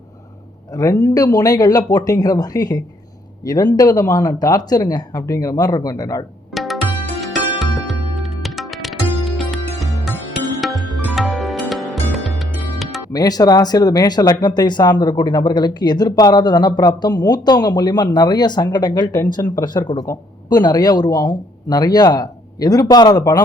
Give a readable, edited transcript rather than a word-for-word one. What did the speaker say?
ரெண்டு முனைகளில் போட்டிங்கிற மாதிரி இரண்டு விதமான டார்ச்சருங்க அப்படிங்கிற மாதிரி இருக்கும் இந்த நாள். மேஷ ராசி அல்லது மேஷ லக்னத்தை சார்ந்திருக்கக்கூடிய நபர்களுக்கு எதிர்பாராத தனப்பிராப்தம், மூத்தவங்க மூலியமாக நிறைய சங்கடங்கள், டென்ஷன், ப்ரெஷர் கொடுக்கும். உப்பு நிறையா உருவாகும், நிறையா எதிர்பாராத பணம்.